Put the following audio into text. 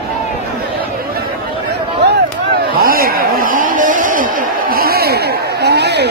ہائے، ہائے، ہائے، ہائے۔